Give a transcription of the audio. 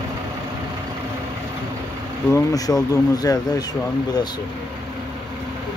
Bulunmuş olduğumuz yerde şu an burası.